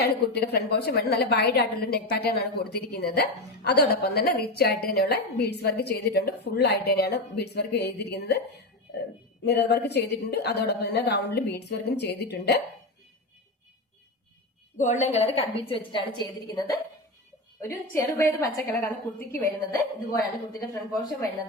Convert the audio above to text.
കുർത്തിയുടെ front portion വരുന്നത്. നല്ല wide ആയിട്ടുള്ള നെക്ക് പാറ്റേൺ ആണ് കൊടുത്തിരിക്കുന്നത്. അതോടൊപ്പം തന്നെ റിച്ച് ആയിട്ട് തന്നെയുള്ള ബീഡ്സ് വർക്ക് ചെയ്തിട്ടുണ്ട്. ഫുൾ ആയിട്ട് തന്നെയാണ് ബീഡ്സ് വർക്ക് ചെയ്തിരിക്കുന്നത്. മിറർ വർക്ക് ചെയ്തിട്ടുണ്ട്. അതോടൊപ്പം തന്നെ റൗണ്ടിൽ ബീഡ്സ് വർക്കും ചെയ്തിട്ടുണ്ട്. Golden colour cut beads വെച്ചിട്ടാണ് ചെയ്തിരിക്കുന്നത്. ഒരു ചെറുപയർ പച്ച കളറാണ് കുർത്തിക്ക് വരുന്നത്. ഇതുപോലെയാണ് കുർത്തിയുടെ ഫ്രണ്ട് പോർഷൻ വരുന്നത്.